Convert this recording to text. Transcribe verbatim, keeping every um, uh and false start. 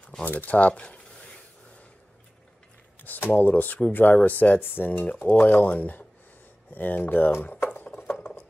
On the top, small little screwdriver sets and oil and, and um,